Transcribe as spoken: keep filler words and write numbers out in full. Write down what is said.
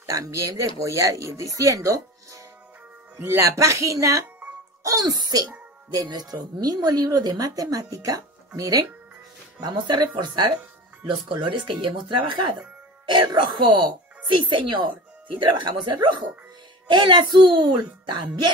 También les voy a ir diciendo la página once de nuestro mismo libro de matemática. Miren, vamos a reforzar los colores que ya hemos trabajado. El rojo, sí señor, sí trabajamos el rojo. El azul, también.